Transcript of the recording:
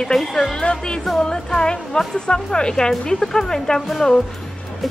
I used to love these all the time. What's the song for it again? Leave the comment down below.